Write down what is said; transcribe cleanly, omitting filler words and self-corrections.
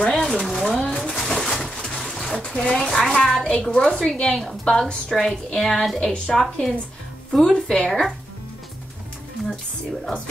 Random one. Okay, I have a Grossery Gang Bug Strike and a Shopkins Food Fair. Let's see what else.